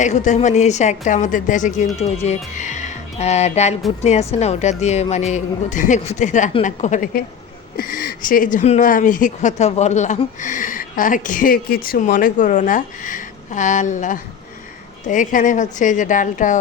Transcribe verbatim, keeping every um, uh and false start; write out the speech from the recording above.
গুঁতে মানে এই শাকটা আমাদের দেশে কিন্তু ওই যে ডাল ঘুটনি আছে না, ওটা দিয়ে মানে গুঁতে গুঁতে রান্না করে, সেই জন্য আমি এই কথা বললাম, আর কে কিছু মনে করো না। আল্লাহ। তো এখানে হচ্ছে যে ডালটা।